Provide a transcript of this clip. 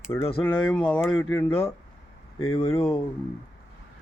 ഒരു ഡസനിലധികം അവാർഡ് കിട്ടിയിട്ടുണ്ട്. ഈ ഒരു.